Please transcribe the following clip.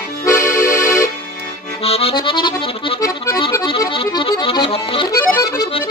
(no speech)